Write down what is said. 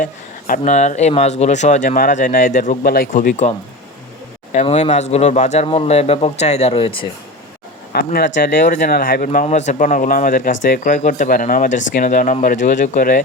আপনার এই মাছগুলো সহজে মারা যায় না, এদের রোগবালাই খুবই কম এবং এই মাছগুলোর বাজার মূল্যে ব্যাপক চাহিদা রয়েছে। আপনারা চাইলে অরিজিনাল হাইব্রিড মাগুর মাছের পোনাগুলো আমাদের কাছ থেকে ক্রয় করতে পারেন। আমাদের স্ক্রিনে দেওয়া নম্বরে যোগাযোগ করে।